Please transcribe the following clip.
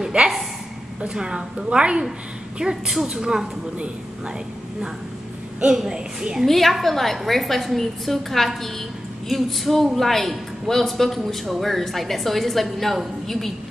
That's a turn off. But why are you? You're too comfortable then. Like, no. Anyways, yeah. Me, I feel like red flags for me, too cocky. You too, like, well spoken with your words like that. So it just let me know you be.